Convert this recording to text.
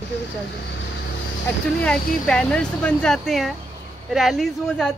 Actually है कि banners बन जाते हैं, रैलीज हो जाती।